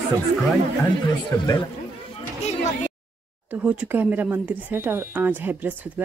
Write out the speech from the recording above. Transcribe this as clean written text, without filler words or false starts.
Subscribe and press the bell. तो हो चुका है मेरा मंदिर सेट और आज है बृहस्पतिवार।